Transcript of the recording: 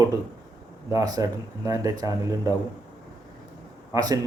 ദാസേട്ടൻ എന്ന എന്റെ ചാനലുണ്ടാവും. ആ സിനിമ.